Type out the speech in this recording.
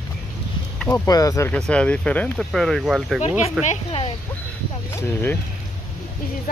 O puede ser que sea diferente, pero igual te guste. Porque es mezcla de cosas también. Sí. Y si